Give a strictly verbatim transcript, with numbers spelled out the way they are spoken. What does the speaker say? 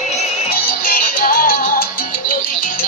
Lo dijiste.